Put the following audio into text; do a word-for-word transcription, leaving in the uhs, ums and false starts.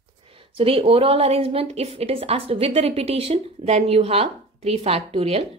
So the overall arrangement, if it is asked with the repetition, then you have three factorial.